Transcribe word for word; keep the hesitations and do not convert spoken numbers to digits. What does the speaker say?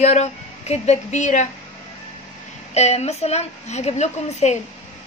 كدبة كبيرة. آه مثلا هجيب لكم مثال.